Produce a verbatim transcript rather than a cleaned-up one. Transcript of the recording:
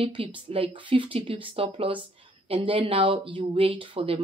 Pips, like fifty pips stop loss, and then now you wait for the